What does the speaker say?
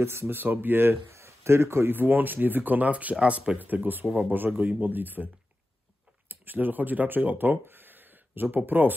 Powiedzmy sobie, tylko i wyłącznie wykonawczy aspekt tego Słowa Bożego i modlitwy. Myślę, że chodzi raczej o to, że po prostu